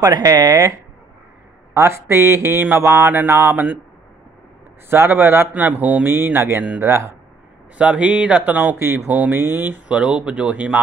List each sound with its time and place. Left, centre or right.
0.0 s speech: right
1.7 s speech: right
4.8 s speech: right
6.0 s speech: right
7.7 s speech: centre
8.7 s speech: right
9.8 s speech: centre